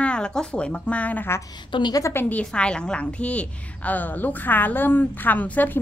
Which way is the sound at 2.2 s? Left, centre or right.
Left.